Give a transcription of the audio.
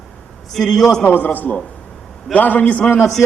Серьезно возросло. Даже несмотря на все